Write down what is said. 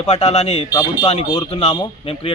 చేపట్టాలని ప్రభుత్వాన్ని కోరుతున్నాము. మేము.